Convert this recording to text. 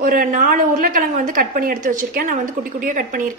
ஒரு 4 உருளைக்கிழங்கு வந்து கட் பண்ணி எடுத்து வச்சிருக்கேன். நான் வந்து குட்டி குட்டியாக கட் பண்ணியிருக்கேன்.